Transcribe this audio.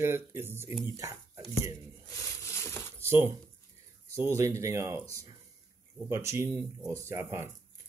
Ist es in Italien. So sehen die Dinger aus. Auberginen aus Japan.